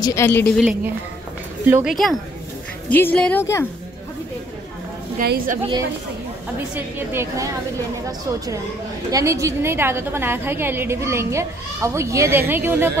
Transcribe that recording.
जी LED भी लेंगे। लोगे क्या? जीज ले रहे हो क्या? गाइस अभी सिर्फ ये देख रहे हैं, अभी लेने का सोच रहे हैं। यानी जीज ने इरादा तो बनाया था कि LED भी लेंगे, अब वो ये देख रहे हैं कि उन्हें।